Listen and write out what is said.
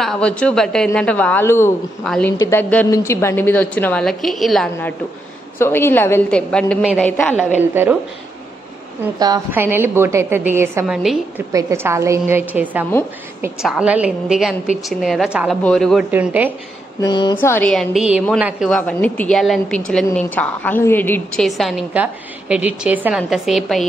రావచ్చు, బట్ ఏంటంటే వాళ్ళు వాళ్ళ ఇంటి దగ్గర నుంచి బండి మీద వచ్చిన వాళ్ళకి ఇలా అన్నట్టు. సో ఇలా వెళ్తే బండి మీద అయితే అలా వెళ్తారు. ఇంకా ఫైనల్లీ బోట్ అయితే దిగేసామండి. ట్రిప్ అయితే చాలా ఎంజాయ్ చేసాము. మీకు చాలా లెందీగా అనిపించింది కదా, చాలా బోరు కొట్టుంటే సారీ అండి. ఏమో నాకు అవన్నీ తీయాలనిపించలేదు. నేను చాలా ఎడిట్ చేశాను, ఇంకా ఎడిట్ చేశాను అంతసేపు.